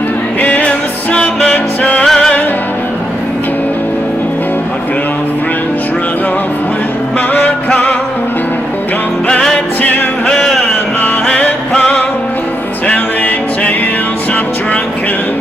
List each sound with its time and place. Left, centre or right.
0.4 s music: left
10.2 s music: centre
11.2 s music: left